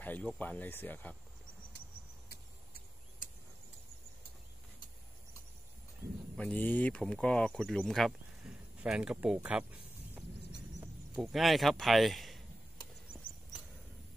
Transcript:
ไผ่ลวกหวานลายเสือครับ วันนี้ผมก็ขุดหลุมครับ แฟนก็ปลูกครับ ปลูกง่ายครับไผ่